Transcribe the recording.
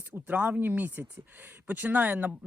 У травні місяці. Починає.